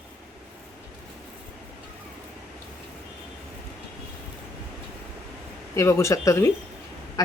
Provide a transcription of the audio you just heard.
हे बघू शकता तुम्ही.